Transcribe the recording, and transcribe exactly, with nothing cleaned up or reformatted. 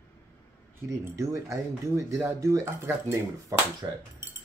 He didn't do it. I didn't do it. Did I do it? I forgot the name of the fucking track.